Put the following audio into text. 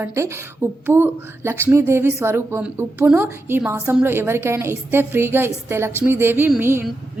అంటే ఉప్పు లక్ష్మీదేవి స్వరూపం. ఉప్పును ఈ మాసంలో ఎవరికైనా ఇస్తే, ఫ్రీగా ఇస్తే లక్ష్మీదేవి మీ